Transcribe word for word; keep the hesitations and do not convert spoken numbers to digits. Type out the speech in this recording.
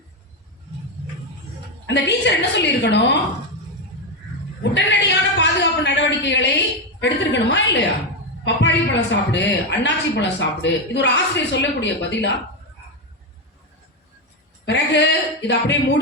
அந்த டீச்சர் என்ன சொல்லியிருக்கணும்? உடனடியான பாதுகாப்பு நடவடிக்கைகளை எடுத்திருக்கணுமா இல்லையா? பப்பாளி பழம் சாப்பிடு, அன்னாச்சி பழம் சாப்பிடு, இது ஒரு ஆசிரியர் சொல்லக்கூடிய பதிலா? பிறகு இது அப்படியே மூடி.